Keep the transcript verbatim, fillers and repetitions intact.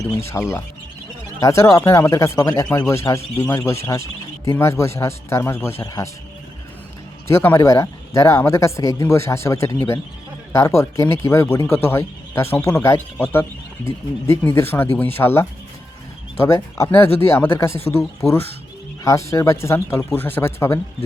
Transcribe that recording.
দেবো ইনশাল্লাহ। তাছাড়াও আপনারা আমাদের কাছে পাবেন এক মাস বয়স হাঁস, দুই মাস বয়সের হাঁস, তিন মাস বয়সের হাঁস, চার মাস বয়সের হাঁস। প্রিয় কামারি ভাইরা, যারা আমাদের কাছ থেকে একদিন বয়সে হাঁসের বাচ্চাটি নেবেন, তারপর কেমনি কীভাবে বোর্ডিং করতে হয় তার সম্পূর্ণ গাইড অর্থাৎ দিক নির্দেশনা দিব ইনশাআল্লাহ। তবে আপনারা যদি আমাদের কাছে শুধু পুরুষ হাঁসের বাচ্চা চান, তাহলে পুরুষ হাঁসের বাচ্চা পাবেন।